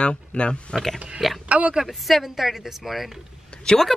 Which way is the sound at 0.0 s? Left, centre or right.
Left.